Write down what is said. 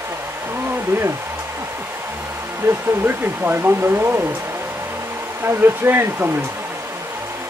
Oh dear. They're still looking for him on the road. There's a train coming.